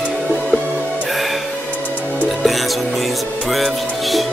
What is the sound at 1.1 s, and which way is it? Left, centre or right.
Music, centre.